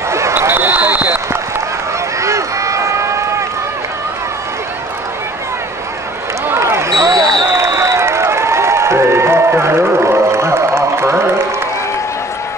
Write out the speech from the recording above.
All right, we'll take it. The ball carrier was Matt Monterey.